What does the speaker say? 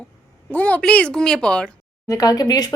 ঘুমো প্লিজ, ঘুমিয়ে পড়। কালকে বৃহস্পতি।